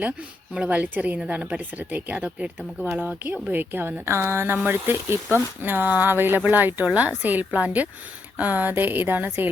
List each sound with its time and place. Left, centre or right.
0.0 s speech: centre